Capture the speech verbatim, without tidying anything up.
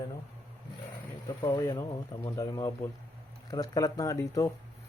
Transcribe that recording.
Ano? Ang dami. Ito pa oh, yan oh. Tamo, ang dami mga bolt. Kalat-kalat na nga dito.